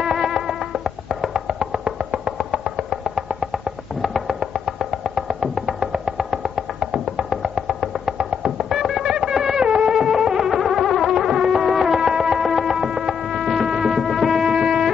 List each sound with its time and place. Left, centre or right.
0.0 s music: centre
9.7 s music: right